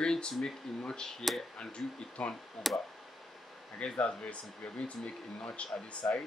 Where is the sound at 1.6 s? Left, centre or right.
Left.